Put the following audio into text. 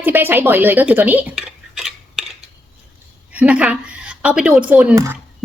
ที่เป้ใช้บ่อยเลยก็คือตัวนี้ นะคะ เอาไปดูดฝุ่น